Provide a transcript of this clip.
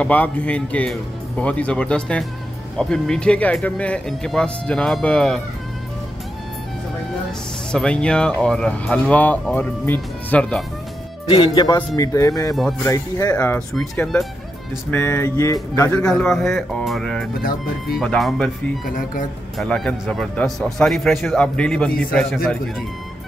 कबाब जो है इनके बहुत ही ज़बरदस्त हैं। और फिर मीठे के आइटम में इनके पास जनाब सवैयाँ और हलवा और मीट जर्दा। जी इनके पास मीठे में बहुत वैरायटी है स्वीट्स के अंदर, जिसमें ये गाजर का हलवा है और बादाम बर्फी, कलाकंद ज़बरदस्त, और सारी फ्रेश आप डेली बनती फ्रेश है सारी चीज़ें।